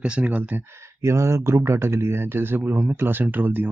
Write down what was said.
कैसे निकालते हैं। ये हमारा ग्रुप डाटा के लिए है, जैसे हमें क्लास इंटरवल दिए।